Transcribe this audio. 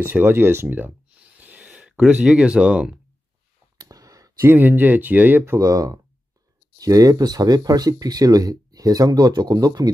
세 가지가 있습니다. 그래서 여기에서 지금 현재 GIF가 GIF 480 픽셀로 해상도가 조금 높은 게.